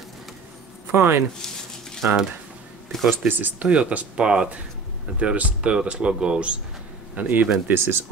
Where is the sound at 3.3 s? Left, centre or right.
Right.